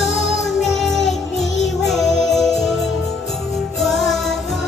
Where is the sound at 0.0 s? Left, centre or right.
Left.